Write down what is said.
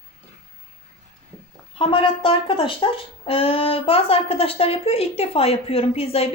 Hamaratta arkadaşlar, bazı arkadaşlar yapıyor. İlk defa yapıyorum pizzayı.